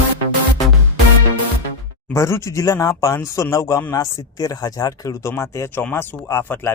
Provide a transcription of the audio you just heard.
ભરૂચ જિલ્લાના 509 ગામના 70,000 ખેડૂતો માટે ચોમાસું આફત.